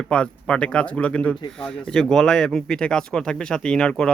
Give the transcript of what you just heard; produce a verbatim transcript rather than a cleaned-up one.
পাটে কাজগুলো কিন্তু এই যে গলায় এবং পিঠে কাজ করা থাকবে, সাথে ইনার করা।